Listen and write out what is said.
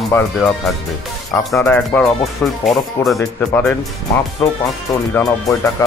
Number দেওয়া থাকবে, আপনারা একবার অবশ্যই পরখ করে দেখতে পারেন। মাত্র 599 টাকা।